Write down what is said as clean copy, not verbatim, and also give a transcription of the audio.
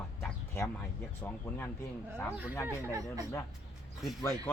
จัดแถมให้ยักสองผลงานเพลงสามผลงานเพลงได้เด้อลูกเด้อคิดไว้ก่อน